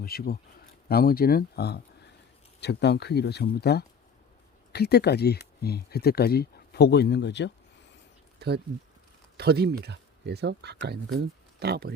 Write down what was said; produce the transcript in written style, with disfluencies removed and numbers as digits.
것이고 나머지는 적당한 크기로 전부 다 클 때까지, 예, 그때까지 보고 있는 거죠. 더딥니다. 그래서 가까이 있는 것은 따버리고.